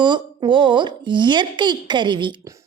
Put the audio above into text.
ஓர் இயற்கை கருவி.